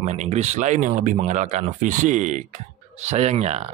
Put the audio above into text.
Pemain Inggris lain yang lebih mengandalkan fisik. Sayangnya,